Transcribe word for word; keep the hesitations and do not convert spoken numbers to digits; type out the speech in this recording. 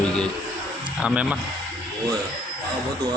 આવી ગઈ. આ મહેમાન. હોય, આ બધું.